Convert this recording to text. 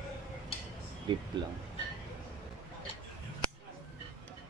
Dip lang.